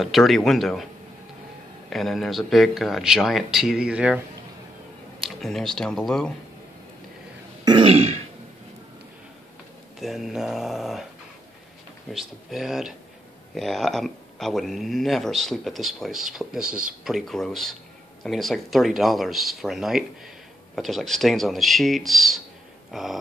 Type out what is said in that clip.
A dirty window. And then there's a big giant TV there. And there's down below. Then here's the bed. Yeah, I would never sleep at this place. This is pretty gross. I mean, it's like $30 for a night, but there's like stains on the sheets.